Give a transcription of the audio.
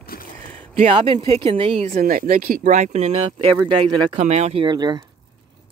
Yeah, I've been picking these, and they keep ripening up every day that I come out here. They're